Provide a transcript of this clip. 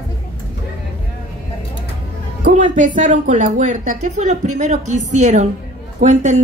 ¿Cómo empezaron con la huerta? ¿Qué fue lo primero que hicieron? Cuéntenos.